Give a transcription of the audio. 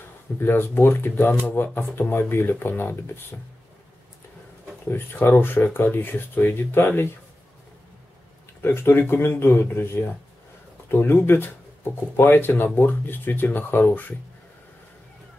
Для сборки данного автомобиля понадобится. То есть хорошее количество и деталей. Так что рекомендую, друзья. Кто любит, покупайте, набор действительно хороший.